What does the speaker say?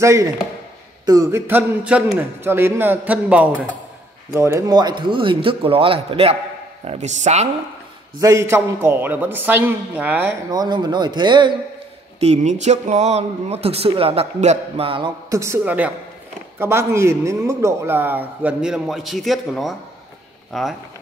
Dây này, từ cái thân chân này cho đến thân bầu này, rồi đến mọi thứ hình thức của nó này phải đẹp, phải sáng, dây trong cổ là vẫn xanh đấy, nó phải thế. Tìm những chiếc nó thực sự là đặc biệt mà nó thực sự là đẹp. Các bác nhìn đến mức độ là gần như là mọi chi tiết của nó. Đấy.